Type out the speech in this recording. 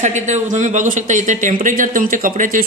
तर तुम्ही बघू शकता इथे टेम्परेचर तुमचे कपड्याचे.